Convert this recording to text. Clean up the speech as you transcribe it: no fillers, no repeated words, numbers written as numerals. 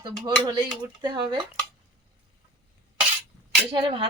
তো ভোর হলেই উঠতে হবে। প্রেশারে ভাত।